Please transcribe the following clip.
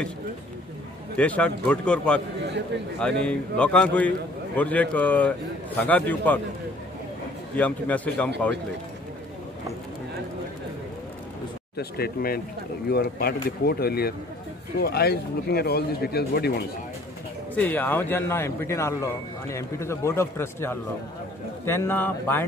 देशाक घट करपाक आनी लोकांकूय गरजेक सांगात दिवपाक ही आमची मॅसेज आमी पावयतले. The statement, you are a part of the port earlier. So I is looking at all these details, what do you want to say? See, हांव जेन्ना एमपीटीन आहलो आनी एमपीटीचो board of trustee आहलो तेन्ना बायंड.